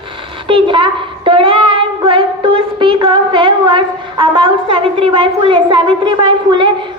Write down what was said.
Teacher, today I am going to speak a few words about Savitribai Phule. Savitribai Phule.